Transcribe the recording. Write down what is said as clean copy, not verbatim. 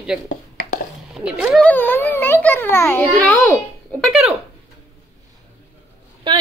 ये देखो। नहीं कर रहा है। इधर आओ, ऊपर करो।